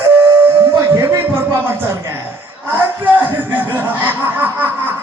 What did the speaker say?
ரொம்ப ஹெவி பெர்ஃபார்மன்ஸா இருக்க.